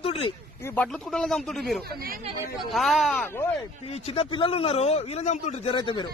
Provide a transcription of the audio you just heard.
ఈ బట్టలు తుకుంటే చంపుతుండ్రి మీరు. ఈ చిన్న పిల్లలు ఉన్నారు, వీళ్ళని చంపుతుండ్రి జరైతే మీరు.